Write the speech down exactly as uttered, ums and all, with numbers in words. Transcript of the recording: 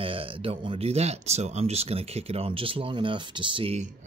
I don't wanna do that, so I'm just gonna kick it on just long enough to see.